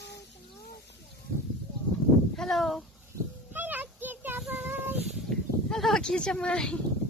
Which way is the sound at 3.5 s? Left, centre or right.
Right.